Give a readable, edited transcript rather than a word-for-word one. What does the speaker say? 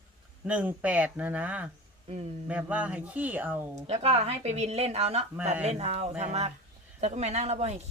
18นะนะ อืม แบบว่าให้ขี้เอา แล้วก็ให้ไปวินเล่นเอาเนาะ แม่ ตัดเล่นเอา แม่ ธรรมะแต่ก็แม่นั่งแล้วบ่ให้